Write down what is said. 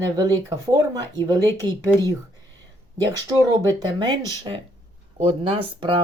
Велика форма і великий пиріг. Якщо робите менше, одна справа.